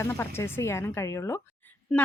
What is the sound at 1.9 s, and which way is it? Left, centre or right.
Speech, centre.